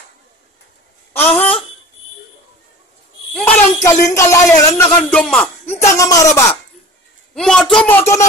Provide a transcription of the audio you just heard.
Aha. N bara n kali n xa layɛ ra n naxan donma, n tan xa maraba. Moto moto na.